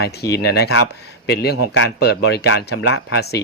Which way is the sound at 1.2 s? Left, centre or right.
Left.